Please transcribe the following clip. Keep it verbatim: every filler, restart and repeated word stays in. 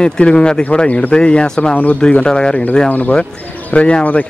तिलगङ्गादेखिबाट हिँड्दै यहाँसम्म आउनुभयो, दुई घन्टा लगाएर हिँड्दै आउनुभयो र यहाँ आउँदाखेरि।